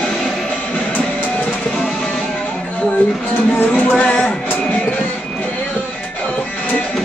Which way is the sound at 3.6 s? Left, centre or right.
Left.